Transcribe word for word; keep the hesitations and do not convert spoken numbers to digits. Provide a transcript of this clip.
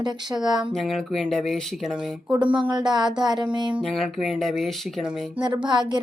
രക്ഷക, ഞങ്ങൾക്ക് വേണ്ടി അപേക്ഷിക്കണമേ. കുടുംബങ്ങളുടെ ആധാരമേ, ഞങ്ങൾക്ക് വേണ്ടി അപേക്ഷിക്കണമേ. നിർഭാഗ്യ.